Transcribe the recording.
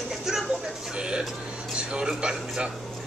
들어보면 네, 세월은 빠릅니다.